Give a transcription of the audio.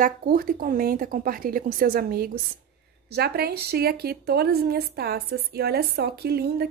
Já curte, comenta, compartilha com seus amigos. Já preenchi aqui todas as minhas taças e olha só que linda.